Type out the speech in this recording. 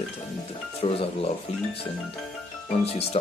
And it throws out a lot of leaves, and once you start